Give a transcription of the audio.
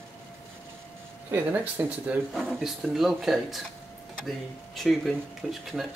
Okay, the next thing to do is to locate the tubing which connects